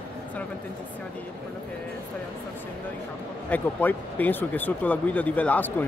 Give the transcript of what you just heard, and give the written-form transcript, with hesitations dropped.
Sono contentissima di quello che sta facendo in campo. Ecco, poi penso che sotto la guida di Velasco